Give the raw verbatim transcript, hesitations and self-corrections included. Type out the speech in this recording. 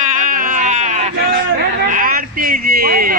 Aarti ji.